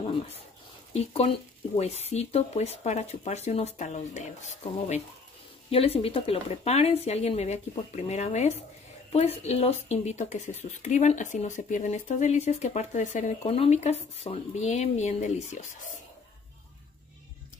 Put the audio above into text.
Más. Y con huesito, pues, para chuparse uno hasta los dedos, como ven. Yo les invito a que lo preparen. Si alguien me ve aquí por primera vez, pues los invito a que se suscriban, así no se pierden estas delicias que aparte de ser económicas, son bien, bien deliciosas.